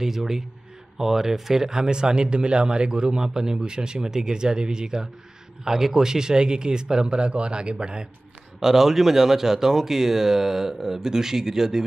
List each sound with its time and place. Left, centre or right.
0.0 s speech: centre
1.9 s a man's voice: right
8.5 s speech: centre